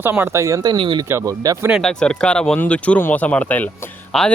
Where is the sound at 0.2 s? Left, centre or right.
Right.